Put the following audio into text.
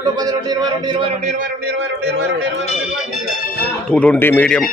220 medium.